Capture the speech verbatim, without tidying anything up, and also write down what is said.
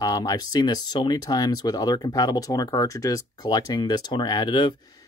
Um, I've seen this so many times with other compatible toner cartridges collecting this toner additive.